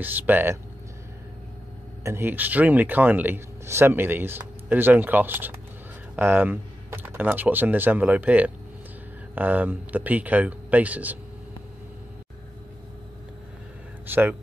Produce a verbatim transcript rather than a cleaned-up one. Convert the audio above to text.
Spare, and he extremely kindly sent me these at his own cost, um, and that's what's in this envelope here, um, the Peco bases. So.